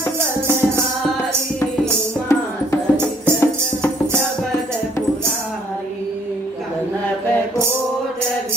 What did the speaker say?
मंगलहारी उमा सहित शब्द पुरारी। कनक कोट।